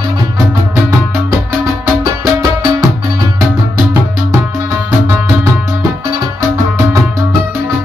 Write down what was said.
(no speech)